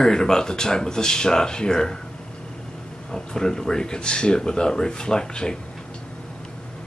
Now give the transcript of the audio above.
About the time of this shot here. I'll put it where you can see it without reflecting.